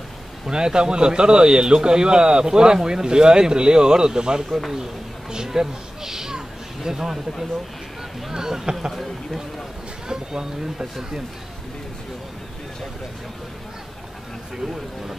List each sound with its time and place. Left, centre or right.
0.5 s a man's voice: right
5.3 s a sound: right
8.3 s speech: centre
8.9 s speech: centre
10.0 s a man's voice: right